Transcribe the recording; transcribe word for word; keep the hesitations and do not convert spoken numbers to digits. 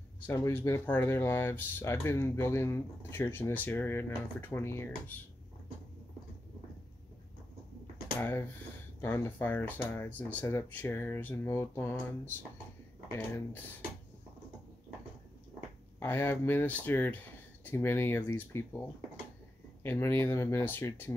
Somebody who's been a part of their lives. I've been building the church in this area now for twenty years. I've gone to firesides and set up chairs and mowed lawns, and I have ministered to many of these people, and many of them have ministered to me.